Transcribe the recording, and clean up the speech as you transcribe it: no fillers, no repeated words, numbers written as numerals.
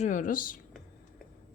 Duruyoruz.